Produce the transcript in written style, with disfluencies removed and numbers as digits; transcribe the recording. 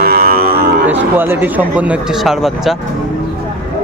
বেশ কোয়ালিটি সম্পন্ন একটি ষাঁড় বাচ্চা।